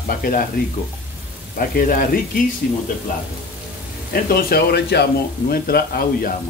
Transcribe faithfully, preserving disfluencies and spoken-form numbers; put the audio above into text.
Va a quedar rico. Va a quedar riquísimo este plato. Entonces ahora echamos nuestra auyama.